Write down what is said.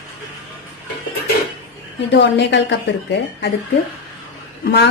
இது 1.25 கப் இருக்கு. அதுக்கு.